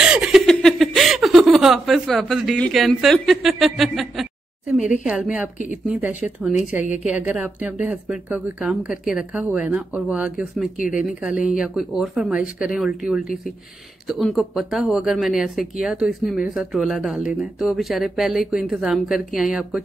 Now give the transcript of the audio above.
वापस वापस, deal cancel. मेरे ख्याल में आपकी इतनी दहशत होनी चाहिए कि अगर आपने अपने हस्बैंड का कोई काम करके रखा हुआ है ना, और वो आके उसमें कीड़े निकालें या कोई और फरमाइश करें उल्टी उल्टी सी, तो उनको पता हो अगर मैंने ऐसे किया तो इसने मेरे साथ रोला डाल देना है। तो वो बेचारे पहले ही कोई इंतजाम करके आए आपको।